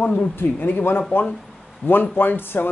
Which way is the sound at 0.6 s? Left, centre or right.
Left.